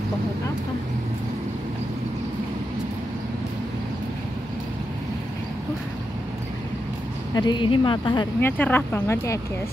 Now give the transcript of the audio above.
Pohon apa? Hari ini mataharinya cerah banget ya guys.